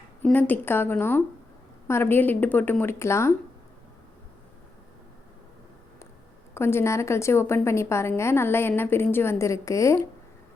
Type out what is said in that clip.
இன்னும் திக்காகணும். மறுபடியும் லிட்டு போட்டு முடிக்கலாம். கொஞ்ச நேரம் கழித்து ஓப்பன் பண்ணி பாருங்கள், நல்லா எண்ணெய் பிரிஞ்சு வந்திருக்கு.